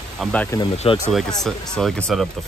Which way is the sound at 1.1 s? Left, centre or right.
Centre.